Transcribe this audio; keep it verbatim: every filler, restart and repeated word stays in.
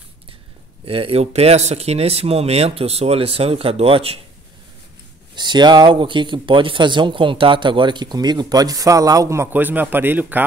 É, eu peço aqui nesse momento, eu sou o Alessandro Cadotti, se há algo aqui que pode fazer um contato agora aqui comigo, pode falar alguma coisa, meu aparelho.